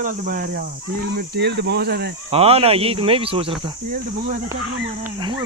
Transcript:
तेल में तेल तो बहुत ज्यादा है। हाँ ना, यही तो मैं भी सोच रहा था। तेल तो बहुत ज्यादा क्या मारा है।